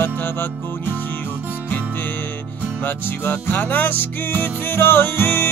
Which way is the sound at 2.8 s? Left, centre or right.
Left.